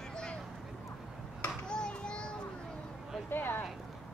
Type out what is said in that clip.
Voltea.